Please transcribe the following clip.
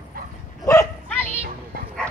Sali!